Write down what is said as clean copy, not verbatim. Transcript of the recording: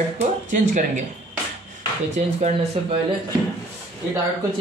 को चेंज करेंगे। तो चेंज करने से पहले ये डायोड को।